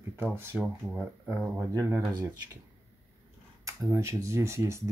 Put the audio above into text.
Питал все в отдельной розеточке. Значит, здесь есть.